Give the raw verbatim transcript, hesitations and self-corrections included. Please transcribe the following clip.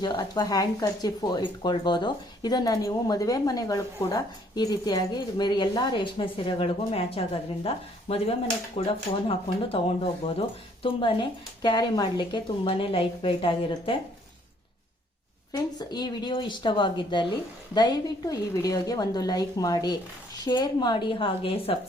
ಅಥವಾ hand kerchief ಇಟ್ಕೊಳ್ಬೋದು. ಇದನ್ನು ನೀವು ಮದುವೆ ಮನೆಗಳಿಗೂ ಕೂಡ ಈ ರೀತಿಯಾಗಿ ಎಲ್ಲ ರೇಷ್ಮೆ ಸೀರೆಗಳಿಗೂ ಮ್ಯಾಚ್ ಆಗೋದ್ರಿಂದ ಮದುವೆ ಮನೆಗೆ ಕೂಡ ಫೋನ್ ಹಾಕೊಂಡು ತೊಗೊಂಡು ಹೋಗ್ಬೋದು. ತುಂಬಾ ಕ್ಯಾರಿ ಮಾಡಲಿಕ್ಕೆ ತುಂಬಾ ಲೈಟ್ ವೆಯ್ಟ್ ಆಗಿರುತ್ತೆ. ಫ್ರೆಂಡ್ಸ್, ಈ ವಿಡಿಯೋ ಇಷ್ಟವಾಗಿದ್ದಲ್ಲಿ ದಯವಿಟ್ಟು ಈ ವಿಡಿಯೋಗೆ ಒಂದು ಲೈಕ್ ಮಾಡಿ, ಶೇರ್ ಮಾಡಿ, ಹಾಗೆ ಸಬ್ಸ್ಕ್ರೈಬ್.